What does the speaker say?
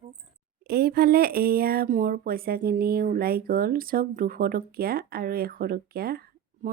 এইফালে এয়া মোৰ পইচাখিনি ওলাই গ'ল, চব 200 টকীয়া আৰু 100 টকীয়া।